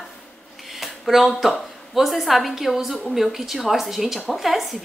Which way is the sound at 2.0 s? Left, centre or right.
Centre.